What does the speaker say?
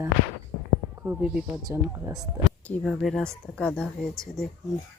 খুবই বিপজ্জনক রাস্তা। কিভাবে রাস্তা কাদা হয়েছে দেখুন।